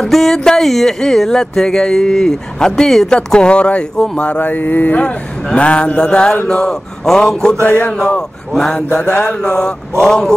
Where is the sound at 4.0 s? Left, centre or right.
Left.